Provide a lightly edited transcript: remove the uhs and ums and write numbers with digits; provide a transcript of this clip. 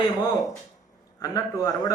ఏమో అన్నట్టు అరవడం.